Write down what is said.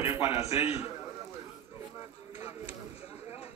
Ní padà sẹ́yìn.